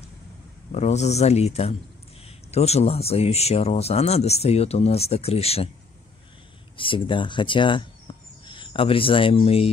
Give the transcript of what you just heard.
Роза залита. Тоже лазающая роза. Она достает у нас до крыши. Всегда. Хотя обрезаем мы ее.